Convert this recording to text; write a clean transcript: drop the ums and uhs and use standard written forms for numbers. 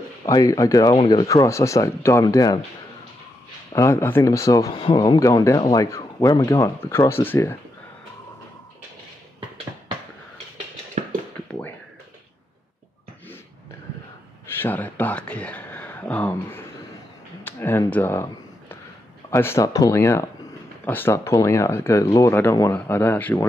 I go, I want to go to the cross. I start diving down. And I think to myself, oh, I'm going down. Like, where am I going? The cross is here. Good boy. Shut it back here. And I start pulling out. I start pulling out. I go, Lord, I don't actually want